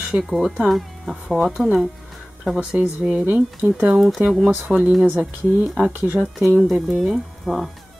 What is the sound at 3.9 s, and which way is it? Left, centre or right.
Speech, centre.